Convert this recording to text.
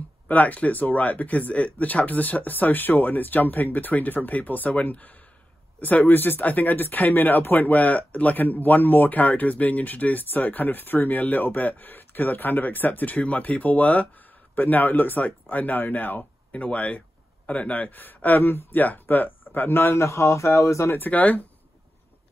But actually it's all right because the chapters are so short and it's jumping between different people. So it was just, I think I just came in at a point where like one more character was being introduced, so it kind of threw me a little bit because I'd kind of accepted who my people were. But now it looks like I know now, in a way. I don't know. Yeah, but about 9.5 hours on it to go.